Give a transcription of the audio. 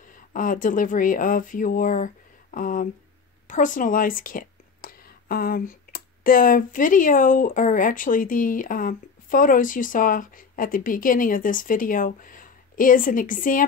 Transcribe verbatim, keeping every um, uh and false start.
uh, delivery of your um, personalized kit. Um, the video, or actually the um, photos you saw at the beginning of this video, is an example.